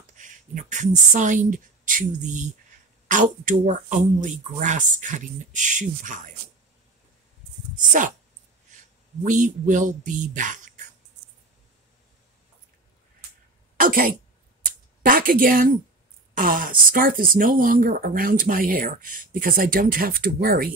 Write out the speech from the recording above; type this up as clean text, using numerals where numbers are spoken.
You know, consigned to the outdoor only grass cutting shoe pile. So, we will be back. Okay, back again. Scarf is no longer around my hair because I don't have to worry.